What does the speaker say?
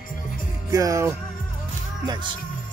Go. Nice.